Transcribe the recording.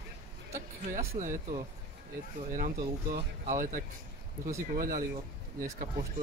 Tak jasné, je nám to ľúto, ale tak už sme si povedali dneska po